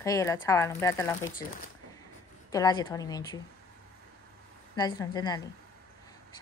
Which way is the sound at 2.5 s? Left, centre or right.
Centre.